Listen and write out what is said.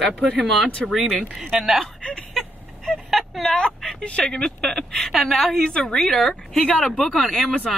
I put him on to reading, and now he's shaking his head, and now he's a reader. He got a book on Amazon.